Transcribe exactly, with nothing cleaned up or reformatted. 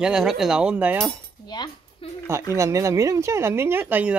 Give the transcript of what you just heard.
Ya le agarraste la onda ya. Ya. Aquí la nena, miren muchacha, la niña está ayudando.